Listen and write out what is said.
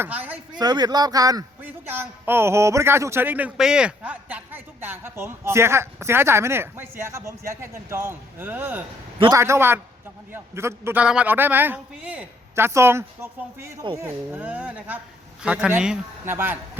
ถ่ายให้ฟรี service รอบคัน ฟรีทุกอย่าง โอ้โห บริการฉุกเฉินอีก1 ปี นะจัดให้ทุกอย่างครับผมออก เสียค่าใช้จ่ายไหมเนี่ย ไม่เสียครับผมเสียแค่เงินจอง เออ อยู่ต่างจังหวัด จองคนเดียว อยู่ต่างจังหวัดออกได้ไหม ส่งฟรี จัดส่ง ส่งฟรีทุก โอ้โห ที่เออนะครับ คันนี้ หน้าบ้าน